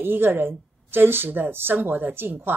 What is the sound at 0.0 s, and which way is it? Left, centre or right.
A woman's voice, right.